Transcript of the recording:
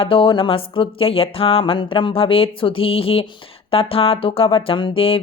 आदौ नमस्कृत्य यथा मन्त्रं भवेत् सुधीः। तथा तु कवचं।